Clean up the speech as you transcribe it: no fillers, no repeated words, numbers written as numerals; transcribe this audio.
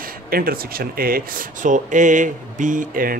Intersection A. So A, B and